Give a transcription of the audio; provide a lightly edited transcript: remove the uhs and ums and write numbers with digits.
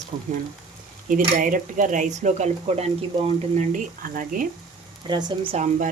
చేసుకుంటున్నాను. ఇది డైరెక్ట్గా రైస్లో కలుపుకోవడానికి బాగుంటుందండి. అలాగే రసం, సాంబార్.